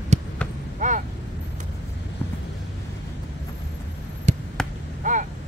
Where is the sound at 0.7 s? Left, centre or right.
Right.